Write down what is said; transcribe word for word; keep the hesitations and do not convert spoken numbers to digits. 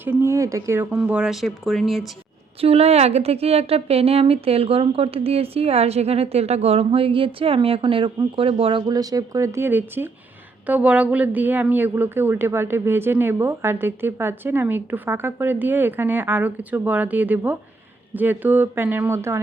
নিয়ে এটাকে এরকম বড়া শেপ করে নিয়েছি। চুলায় আগে থেকেই একটা প্যানে আমি তেল গরম করতে দিয়েছি, আর সেখানে তেলটা গরম হয়ে গিয়েছে। আমি এখন এরকম করে বড়াগুলো শেপ করে দিয়ে দিচ্ছি। তো বড়াগুলো দিয়ে আমি এগুলোকে উল্টে পাল্টে ভেজে নেব। আর দেখতেই পাচ্ছেন আমি একটু ফাঁকা করে দিয়ে এখানে আরও কিছু বড়া দিয়ে দেব, যেহেতু প্যানের মধ্যে অনেক।